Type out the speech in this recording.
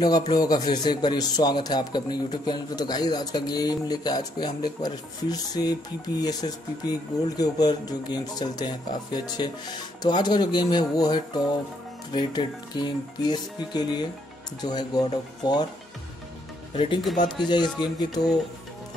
लोग आप लोगों का फिर से एक बार स्वागत है आपके अपने YouTube channel पर। तो गाइस आज का गेम लेके आज पे हम एक बार फिर से PPSSPP gold के ऊपर जो गेम्स चलते हैं काफ़ी अच्छे। तो आज का जो गेम है वो है top rated game PSP के लिए, जो है God of war. Rating की बात की जाए इस गेम की तो